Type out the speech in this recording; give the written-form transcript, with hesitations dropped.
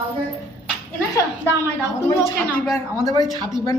এনেছো? দাও আমায় দাও, তুমি ওকে নাও। আমাদের বাড়ি ছাতি প্যান্ট।